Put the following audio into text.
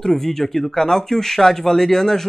Outro vídeo aqui do canal que o chá de valeriana ajuda.